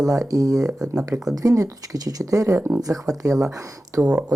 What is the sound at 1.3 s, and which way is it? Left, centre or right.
Speech, right.